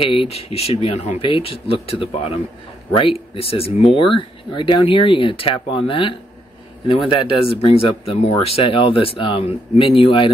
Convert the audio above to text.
Page, you should be on home page. Look to the bottom right. It says more right down here. You're going to tap on that. And then what that does is it brings up the more set, all this menu items.